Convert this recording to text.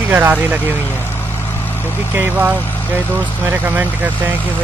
गरारी लगी हुई है, क्योंकि कई बार कई दोस्त मेरे कमेंट करते हैं कि।